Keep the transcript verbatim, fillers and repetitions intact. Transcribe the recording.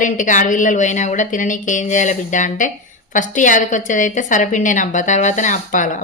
ఇంటికి ఆడపిల్లలు పోయినా కూడా తిననీకి ఏం చేయాలి బిడ్డ అంటే ఫస్ట్ యాదకి వచ్చేది అయితే సరపిండేనబ్బా, తర్వాతనే అప్పాలు.